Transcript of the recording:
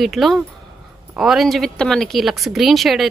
వీటిలో orange with మనకి Lux green shade.